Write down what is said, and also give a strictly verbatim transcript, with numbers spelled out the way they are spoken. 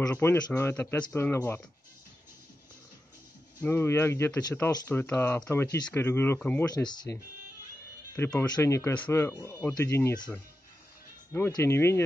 Уже поняли, что она это пять с половиной ватт. Ну, я где-то читал, что это автоматическая регулировка мощности при повышении ка эс вэ от единицы. Но, тем не менее,